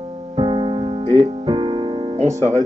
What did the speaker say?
Et on s'arrête.